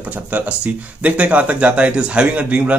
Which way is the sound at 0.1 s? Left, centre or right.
Right.